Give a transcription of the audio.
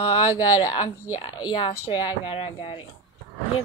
I got it. Yeah, straight. I got it. Yeah.